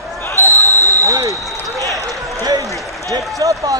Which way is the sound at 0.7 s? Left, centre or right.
Right.